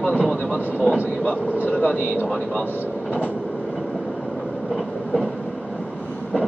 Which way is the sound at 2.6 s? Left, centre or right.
Left.